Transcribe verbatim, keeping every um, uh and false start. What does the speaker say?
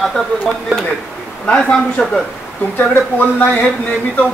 आता नाही सांगू शकत. तुमच्याकडे पोल नाही हे नेहमीच.